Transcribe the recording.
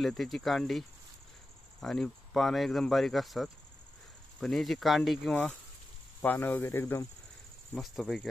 त्याची कांडी आणि पानं एकदम बारीक असतात, पण याची कांडी किंवा पानं वगैरे एकदम मस्तपैकी.